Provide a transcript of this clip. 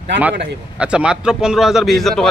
Down payment আহিব। আচ্ছা, মাত্ৰ 15,000, 20,000 টকা।